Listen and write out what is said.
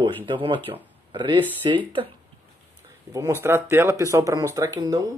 Hoje. Então vamos aqui, ó. Receita. Eu vou mostrar a tela, pessoal, para mostrar que eu não